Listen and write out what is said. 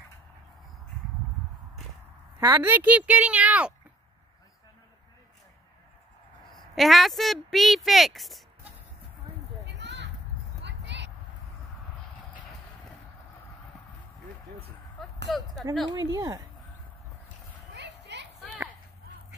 How do they keep getting out? It has to be fixed. I have no idea.